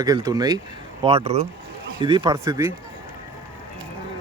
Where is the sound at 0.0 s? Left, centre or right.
Centre.